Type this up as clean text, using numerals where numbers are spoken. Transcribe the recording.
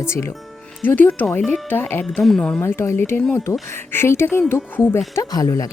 ছিল। যদিও টয়লেটটা একদম নর্মাল টয়লেটের মতো, সেইটা কিন্তু খুব একটা ভালো লাগে।